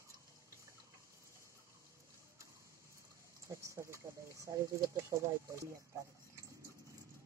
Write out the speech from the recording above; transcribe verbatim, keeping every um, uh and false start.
এক চারিদিকে তো সবাই।